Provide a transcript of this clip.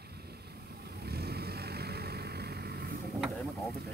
Để nó cộ.